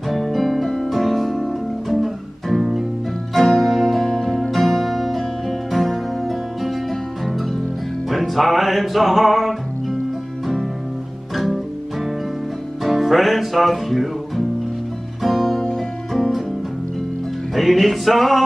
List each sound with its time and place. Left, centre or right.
0.1 s music: centre
11.3 s music: centre
12.8 s music: centre
15.6 s music: centre
17.6 s music: centre